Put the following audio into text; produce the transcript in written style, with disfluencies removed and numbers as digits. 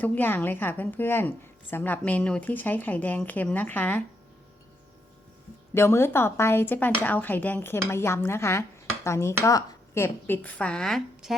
ทุกอย่างเลยค่ะเพื่อนๆสำหรับเมนูที่ใช้ไข่แดงเค็มนะคะ เดี๋ยวมื้อต่อไปเจ๊ปันจะเอาไข่แดงเค็มมายำนะคะ ตอนนี้ก็เก็บปิดฝาแช่